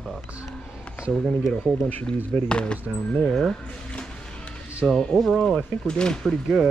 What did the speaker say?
Bucks. So we're going to get a whole bunch of these videos down there. So overall, I think we're doing pretty good.